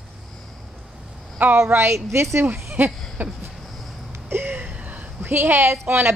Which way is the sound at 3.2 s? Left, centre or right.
Right.